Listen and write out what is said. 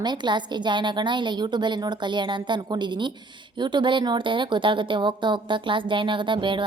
ಆಮೇಲೆ ಕ್ಲಾಸ್ಗೆ ಜಾಯ್ನ್ ಆಗೋಣ, ಇಲ್ಲ ಯೂಟ್ಯೂಬಲ್ಲೇ ನೋಡಿ ಕಲಿಯೋಣ ಅಂತ ಅಂದ್ಕೊಂಡಿದ್ದೀನಿ. ಯೂಟ್ಯೂಬಲ್ಲೇ ನೋಡ್ತಾಯಿದ್ರೆ ಗೊತ್ತಾಗುತ್ತೆ ಹೋಗ್ತಾ ಹೋಗ್ತಾ ಕ್ಲಾಸ್ ಜಾಯ್ನ್ ಆಗೋದಾ ಬೇಡವಾ.